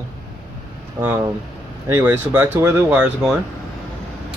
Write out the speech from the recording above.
Anyway, so back to where the wires are going.